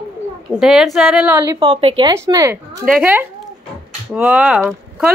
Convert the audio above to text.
ढेर सारे लॉलीपॉप है क्या इसमें? देखे, वाह। खोलो।